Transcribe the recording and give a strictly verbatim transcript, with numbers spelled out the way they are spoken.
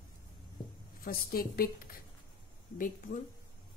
First take big, big wool.